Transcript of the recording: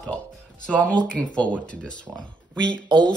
So I'm looking forward to this one. We also